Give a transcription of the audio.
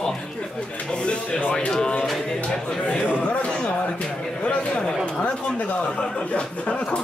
ドラグーンは悪くない。ドラグーンはね、アナコンダが悪い。アナコン。